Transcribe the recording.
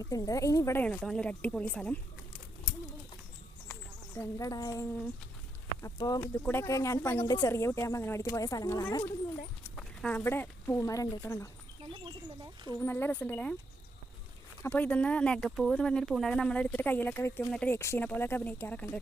ഉണ്ട്. ഇനി ഇവിടെയാണ് കേട്ടോ നല്ലൊരു അടിപൊളി സ്ഥലം. രണ്ടടാ. അപ്പോൾ ഇത് കൂടെയൊക്കെ ഞാൻ പണ്ട് ചെറിയ കുട്ടിയാകുമ്പോൾ അംഗനവാടിക്ക് പോയ സ്ഥലങ്ങളാണ്. ആ, ഇവിടെ പൂമരമുണ്ട് കേട്ടോ, കണ്ടോ? പൂ നല്ല രസമുണ്ടല്ലേ? അപ്പോൾ ഇതൊന്ന് നെഗപ്പൂ എന്ന് പറഞ്ഞൊരു പൂണ്ടാകും. നമ്മളെടുത്തിട്ട് കയ്യിലൊക്കെ വെക്കും, എന്നിട്ട് യക്ഷീനെ പോലെയൊക്കെ അഭിനയിക്കാറൊക്കെ ഉണ്ട്.